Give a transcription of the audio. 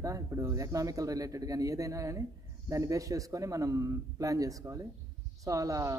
ఇప్పుడు economical related కానీ ఏదైనా కానీ దాన్ని బేస్ చేసుకొని మనం ప్లాన్ చేసుకోవాలి. సో అలా.